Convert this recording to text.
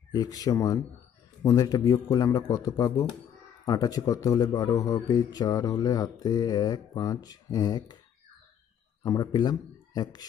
X সমান, বন্ধুরা এটা বিয়োগ করলে আমরা কত পাবো? 8 আছে কত হলে 12 হবে, 4 হলে হাতে 1 5 1, আমরা পেলাম 100।